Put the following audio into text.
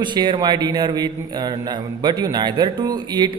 Share my dinner with, but you neither to eat.